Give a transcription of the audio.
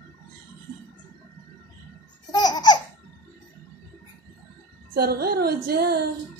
صار غير وجهها.